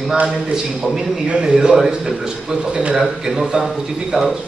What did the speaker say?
Aproximadamente 5.000 millones de dólares del presupuesto general que no estaban justificados.